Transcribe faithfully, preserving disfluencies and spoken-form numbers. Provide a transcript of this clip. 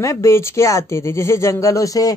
में बेच के आते थे। जैसे जंगलों से।